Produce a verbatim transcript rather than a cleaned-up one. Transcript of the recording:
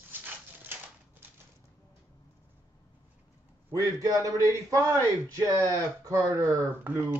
We've got number eighty-five, Jeff Carter, blue.